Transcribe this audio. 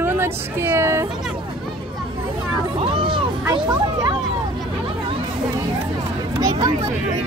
Малюночки. I told you. They.